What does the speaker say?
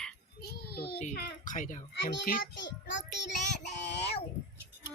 โรตีไข่ดาวแฮมชีส โรตีเละแล้ว